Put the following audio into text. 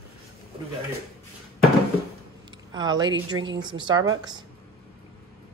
What do we got here? Lady drinking some Starbucks.